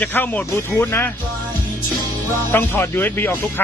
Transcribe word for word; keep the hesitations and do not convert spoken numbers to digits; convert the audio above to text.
จะเข้าโหมดบลูทูธนะ ต้องถอด USB ออกทุกครั้ง